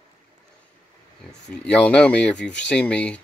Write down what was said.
If y'all know me, if you've seen me